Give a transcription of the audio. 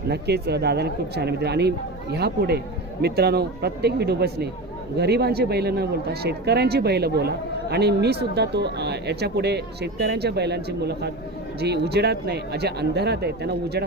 नक्कीच दादाने खूप छान मित्र. आणि ह्यापुढे मित्रांनो, प्रत्येक व्हिडिओ बसने गरिबांची बैल न बोलता शेतकऱ्यांची बैल बोला. आणि मी सुद्धा तो याच्यापुढे शेतकऱ्यांच्या बैलांची मुलाखत जी उजेडात नाही, जे अंधारात आहे त्यांना उजेडात.